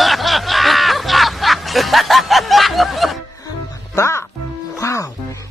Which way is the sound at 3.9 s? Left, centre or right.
Left.